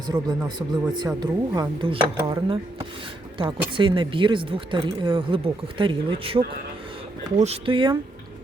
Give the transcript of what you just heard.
Зроблена особливо ця друга, дуже гарна. Так, оцей набір із двох глибоких тарілочок коштує.